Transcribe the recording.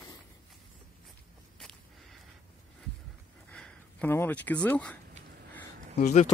Праворуч кизил. Завжди в